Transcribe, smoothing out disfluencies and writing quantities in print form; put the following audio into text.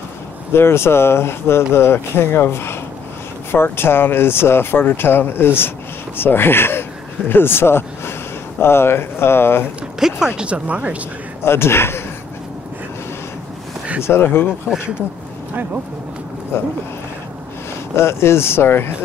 There's the king of Fart Town is Farter Town is sorry is Pig farters on Mars. Is that a hugelkultur? I hope. Is sorry.